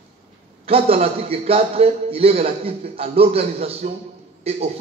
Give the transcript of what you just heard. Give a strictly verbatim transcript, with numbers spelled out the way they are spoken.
Quant à l'article quatre, il est relatif à l'organisation et au